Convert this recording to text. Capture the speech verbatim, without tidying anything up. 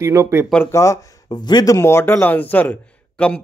तीनों पेपर का with model answer.